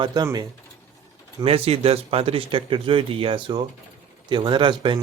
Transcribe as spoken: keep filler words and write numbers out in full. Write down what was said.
તમે મેસી દસ પાંત્રીસ ટ્રેક્ટર જોઈ રહ્યા છો, તે વનરાજભાઈની.